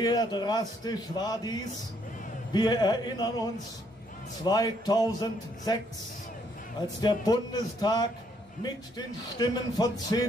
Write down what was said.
Sehr drastisch war dies. Wir erinnern uns 2006, als der Bundestag mit den Stimmen von